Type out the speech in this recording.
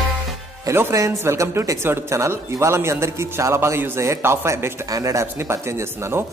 Hello friends, welcome to Techs YouTube channel. ఇవాళ మీ అందరికీ చాలా బాగా యూజ్ అయ్యే top 5 best Android apps ని పరిచయం చేస్తున్నాను.